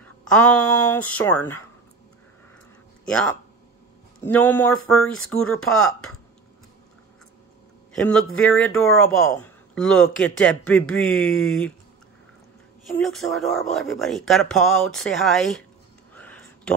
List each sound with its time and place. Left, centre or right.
0.0 s speech: centre
3.1 s speech: centre
7.9 s a man's voice: centre
12.8 s speech: centre
16.2 s a sound: centre